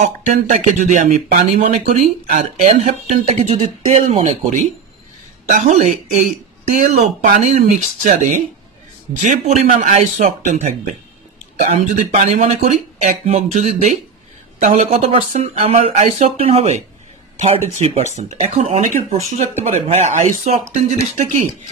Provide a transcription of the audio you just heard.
অকটেনটাকে যদি আমি পানি মনে করি আর এন হেপ্টেনটাকে যদি তেল মনে করি, তাহলে এই তেল ও পানির মিক্সচারে যে পরিমাণ আইসো অকটেন থাকবে, আমি যদি পানি মনে করি এক মগ যদি দেই তাহলে কত পার্সেন্ট আমার আইসো অকটেন হবে? 33%। এখন অনেকের প্রশ্ন জাগতে পারে, ভাই আইসো অকটেন জিনিসটা কি?